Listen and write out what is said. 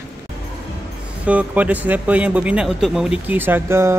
So kepada sesiapa yang berminat untuk memiliki Saga